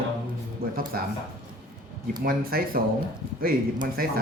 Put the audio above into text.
เปิด top สามหยิบมอนไซส์2เอ้ย หยิบมอนไซส์